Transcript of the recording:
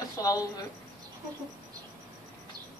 Fall over.